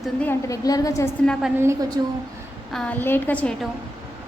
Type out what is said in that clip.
అంటే రెగ్యులర్గా చేస్తున్న పనుల్ని కొంచెం లేట్గా చేయటం.